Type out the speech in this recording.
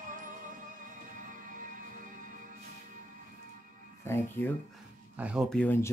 Thank you. I hope you enjoy.